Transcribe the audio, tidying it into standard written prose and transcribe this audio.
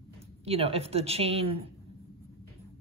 You know, if the chain